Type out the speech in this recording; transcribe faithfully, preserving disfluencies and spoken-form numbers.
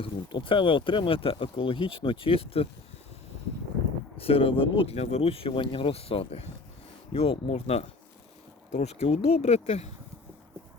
Ґрунт. Оце ви отримаєте екологічно чисту сировину для вирощування розсади. Його можна трошки удобрити.